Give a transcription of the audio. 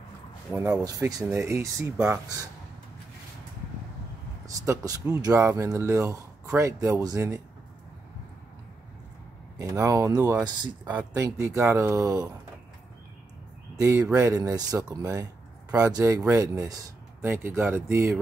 When I was fixing that AC box, stuck a screwdriver in the little crack that was in it. And I don't know, I think they got a dead rat in that sucker, man. Project Rat Nest. Think it got a dead